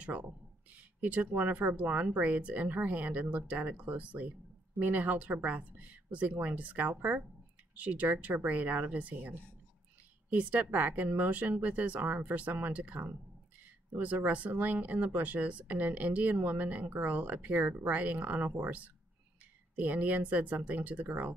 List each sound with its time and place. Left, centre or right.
0.0 s speech: right
19.8 s speech: right